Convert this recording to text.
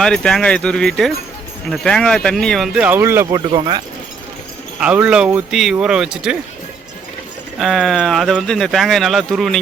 மாதிரி தேங்காயை துருவிட்டு அந்த தேங்காய் தண்ணியை வந்து அவுளில் போட்டுக்கோங்க. அவுளில் ஊற்றி ஊற வச்சுட்டு அதை வந்து இந்த தேங்காய் நல்லா துருவுனீங்க.